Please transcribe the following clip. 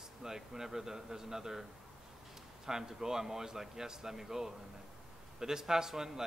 Like whenever there's another time to go, I'm always like, yes, let me go. And then, but this past one,